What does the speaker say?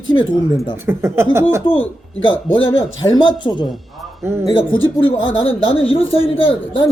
팀에 도움된다. 그리고 또 그러니까 뭐냐면 잘 맞춰줘요. 그러니까 고집 부리고 아 나는 이런 스타일이니까 난.